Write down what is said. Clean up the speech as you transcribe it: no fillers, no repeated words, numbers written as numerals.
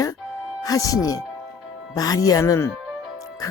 하시니 마리아는.